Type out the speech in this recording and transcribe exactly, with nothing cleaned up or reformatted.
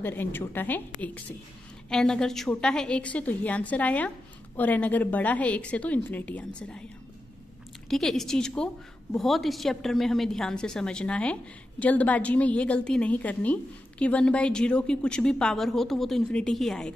अगर एन छोटा है एक से। एन अगर छोटा है एक से तो ये आंसर आया, और एन अगर बड़ा है एक से तो इन्फिनिटी आंसर आया। ठीक है, इस चीज़ को बहुत इस चैप्टर में हमें ध्यान से समझना है। जल्दबाजी में ये गलती नहीं करनी कि one by zero की कुछ भी पावर हो तो वो तो इन्फिनिटी ही आएगा।